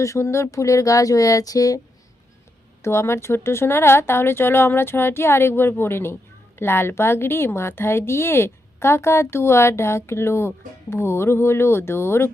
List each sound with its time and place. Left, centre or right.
0.0 s speech: left
2.8 s a woman's voice: left